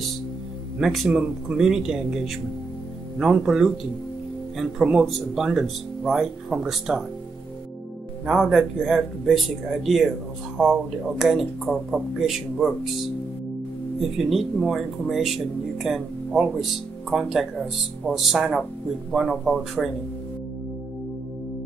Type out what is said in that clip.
Maximum community engagement, non-polluting, and promotes abundance right from the start. Now that you have the basic idea of how the organic coral propagation works, if you need more information, you can always contact us or sign up with one of our training.